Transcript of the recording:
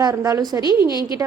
இருந்தாலும் சரி, நீங்கள் என்கிட்ட.